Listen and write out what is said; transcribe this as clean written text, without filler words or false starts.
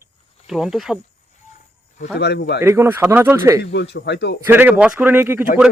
তন্ত্র হতে পারে বুবাই। এর কি কোনো সাধনা চলছে? ঠিক বলছো, হয়তো ছেলেটাকে বশ করে নিয়ে কি কিছু করে।